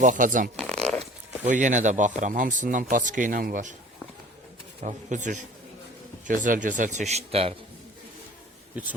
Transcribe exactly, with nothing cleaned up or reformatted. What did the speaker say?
Baxacam. Bu yenə də baxıram. Hamısından paçka ilə var. Bax, bu cür gözəl-gözəl çeşidlərdir. üç.